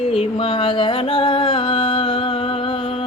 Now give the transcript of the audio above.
மகனா.